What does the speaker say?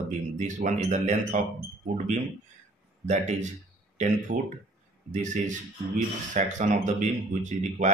Beam. This one is the length of wood beam, that is 10 foot. This is width section of the beam which is required.